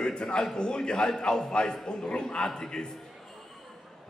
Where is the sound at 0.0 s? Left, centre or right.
Left.